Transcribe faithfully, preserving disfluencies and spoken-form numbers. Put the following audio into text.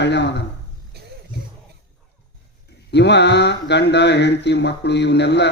ಹಳ್ಳ್ಯಾವ ಅದಾನ. ಇವ ಗಂಡ, ಹೆಂಡತಿ, ಮಕ್ಕಳು ಇವನ್ನೆಲ್ಲ.